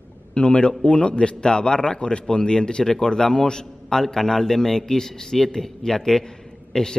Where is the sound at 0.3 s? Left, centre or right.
Left.